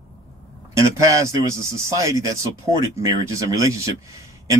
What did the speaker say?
In the past, there was a society that supported marriages and relationships. In